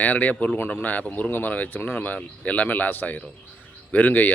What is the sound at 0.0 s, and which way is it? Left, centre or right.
Speech, left.